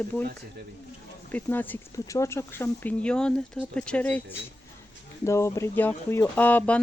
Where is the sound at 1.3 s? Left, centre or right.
Centre.